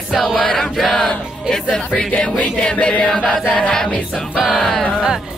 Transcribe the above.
So what, I'm drunk. It's a freaking weekend, baby. I'm about to have me some fun.